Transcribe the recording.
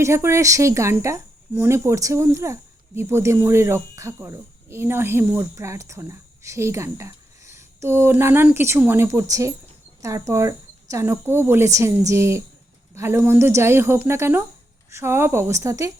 ঠাকুরের সেই গানটা মনে পড়ছে বন্ধুরা, বিপদে মোরে রক্ষা করো এ নহে মোর প্রার্থনা, সেই গানটা। তো নানান কিছু মনে পড়ছে। তারপর চাণক্যও বলেছেন যে ভালো মন্দ যাই হোক না কেন সব অবস্থাতে।